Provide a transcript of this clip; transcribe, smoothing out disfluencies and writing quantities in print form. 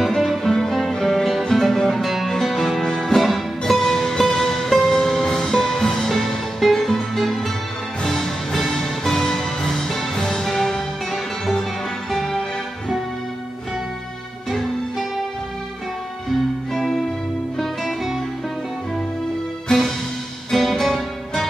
(no speech)